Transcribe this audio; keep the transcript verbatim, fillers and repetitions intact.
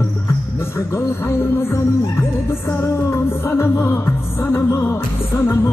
مثل گل خیمه زنی گرد سرم، صنما صنما صنما.